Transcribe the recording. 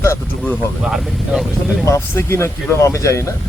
এতটুকু হবে। অ্যাকচুয়ালি মাপছে কিনা কিভাবে আমি জানি না।